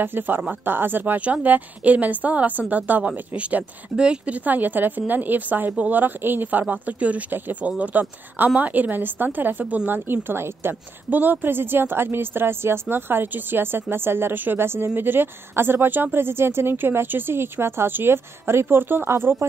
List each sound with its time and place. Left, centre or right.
0.0 s speech: right; by 4.4 s centre
4.5 s speech: right